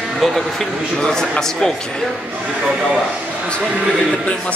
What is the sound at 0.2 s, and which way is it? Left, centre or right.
Speech, centre.